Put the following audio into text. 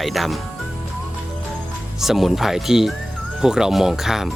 ดำ สมุนไพรที่พวกเรามองข้าม